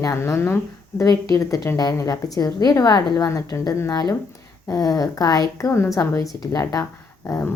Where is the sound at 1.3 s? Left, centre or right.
Left.